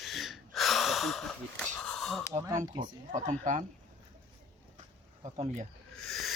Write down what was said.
প্রথম হিট, প্রথম ফুট, প্রথম টান, প্রথম ইয়া।